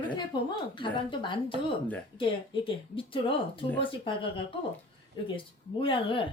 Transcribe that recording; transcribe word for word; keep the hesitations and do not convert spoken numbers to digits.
이렇게 보면 가방도 만두 네. 이게 이렇게 밑으로 두 네. 번씩 박아갖고 이렇게 모양을.